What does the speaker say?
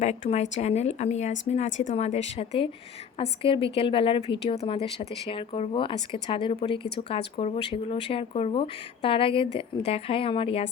Back to my channel. আমি ইয়াসমিন আছি তোমাদের সাথে। আজকের বিকেলবেলার ভিডিও তোমাদের সাথে শেয়ার করব। আজকে ছাদের উপরে কিছু কাজ করব, সেগুলোও শেয়ার করব। তার আগে দেখাই আমার।